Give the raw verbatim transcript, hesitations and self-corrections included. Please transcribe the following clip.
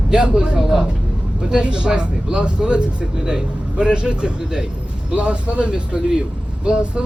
Дякую за увагу. Отець Небесний, благослови цих всіх людей, бережи цих людей, благослови місто Львів, благослови.